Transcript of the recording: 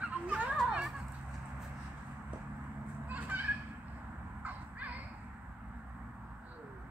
No.